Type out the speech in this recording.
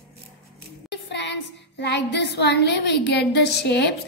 Friends, like this only we get the shapes.